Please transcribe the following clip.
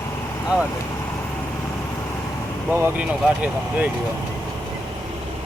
આવા દે. બહુ અઘરીનો ઘાટ છે, તમે જોઈ લ્યો.